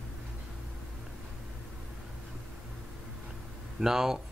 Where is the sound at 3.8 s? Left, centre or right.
Centre.